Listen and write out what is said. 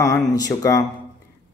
ശുക.